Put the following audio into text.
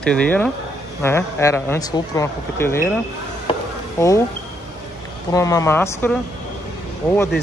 Coqueteleira, né? Era antes ou por uma coqueteleira ou por uma máscara ou adesivo.